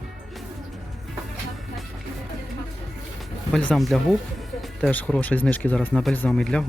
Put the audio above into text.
Бальзам для губ. Теж хороші знижки зараз на бальзами для губ.